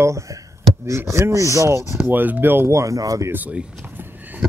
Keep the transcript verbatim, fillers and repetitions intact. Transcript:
The end result was Bill won, obviously.